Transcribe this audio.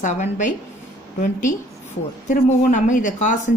7/24. திரும்பவும் நம்ம இதை காசுன்னு.